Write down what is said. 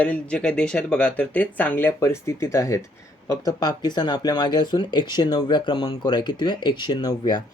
जे काही देश आहेत बघा, तर ते चांगल्या परिस्थितीत आहेत. फक्त पाकिस्तान आपल्या मागे असून 109व्या क्रमांकावर आहे. कितव्या? 109व्या.